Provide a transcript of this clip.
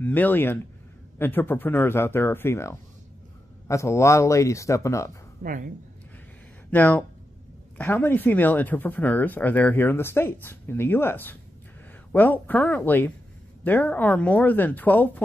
Million entrepreneurs out there are female. That's a lot of ladies stepping up. Right. Now, how many female entrepreneurs are there here in the States, in the U.S.? Well, currently, there are more than 12.